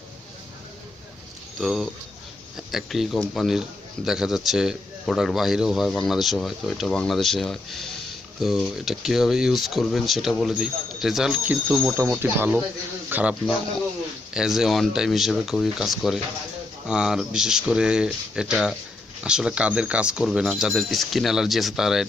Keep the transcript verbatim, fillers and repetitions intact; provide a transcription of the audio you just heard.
তো একই কোম্পানির দেখা যাচ্ছে প্রোডাক্ট বাহিরেও হয়, বাংলাদেশেও হয়। তো এটা বাংলাদেশে হয়। তো এটা কীভাবে ইউজ করবেন সেটা বলে দিই। রেজাল্ট কিন্তু মোটামুটি ভালো, খারাপ না। As a one time হিসেবে খুবই কাজ করে। আর বিশেষ করে এটা আসলে কাদের কাজ করবে না, যাদের স্কিন অ্যালার্জি আছে তারা।